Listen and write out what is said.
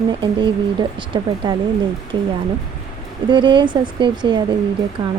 എന്റെ ഈ വീഡിയോ ഇഷ്ടപ്പെട്ടാൽ ലൈക്ക് ചെയ്യാനും ഇതുവരെ സബ്സ്ക്രൈബ് ചെയ്യാതെ വീഡിയോ കാണുന്ന.